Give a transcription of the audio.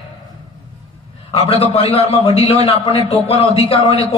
આપણે તો પરિવારમાં વડીલ હોય ને આપણને ટોકવાનો અધિકાર હોય ને.